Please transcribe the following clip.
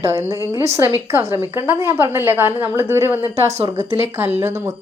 എന്നെങ്കിലും ശ്രമിക്കാം, ശ്രമിക്കണ്ടെന്ന് ഞാൻ പറഞ്ഞില്ല. കാരണം നമ്മൾ ഇതുവരെ വന്നിട്ട് ആ സ്വർഗത്തിലേക്കല്ലൊന്ന്.